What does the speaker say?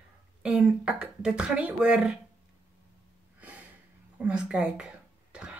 En dit gaan nie oor, kom ons kyk.